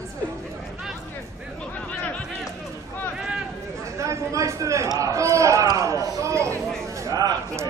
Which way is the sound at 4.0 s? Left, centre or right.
Right.